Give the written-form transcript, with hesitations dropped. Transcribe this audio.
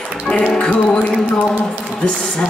Echoing off the sand.